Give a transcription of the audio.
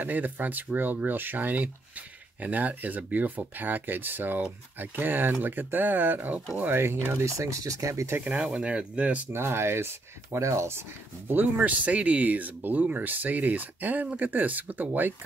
The front's real, real shiny. And that is a beautiful package. So again, look at that. Oh boy, you know, these things just can't be taken out when they're this nice. What else? Blue Mercedes, Blue Mercedes. And look at this with the white.